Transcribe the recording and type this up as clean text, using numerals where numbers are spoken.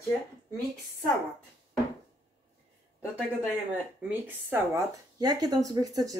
Miks sałat. Do tego dajemy miks sałat. Jakie tam sobie chcecie.